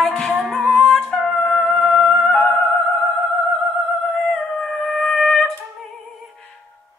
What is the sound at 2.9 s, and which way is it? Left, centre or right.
Music, left.